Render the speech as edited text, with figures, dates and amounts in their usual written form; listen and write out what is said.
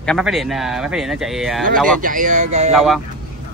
Cái máy phát điện nó chạy lâu không? Chạy lâu không?